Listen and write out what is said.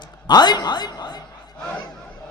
I.